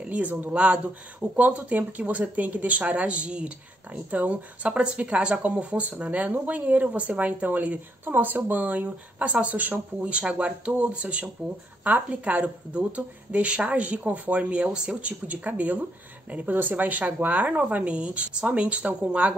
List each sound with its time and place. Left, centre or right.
0.0 s speech: right
0.5 s speech: right
15.0 s speech: right